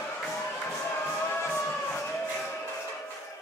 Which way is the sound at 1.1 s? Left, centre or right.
Left.